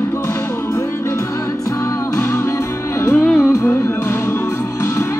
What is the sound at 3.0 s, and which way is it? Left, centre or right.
Music, left.